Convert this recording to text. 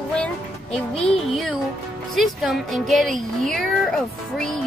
Win a Wii U system and get a year of free.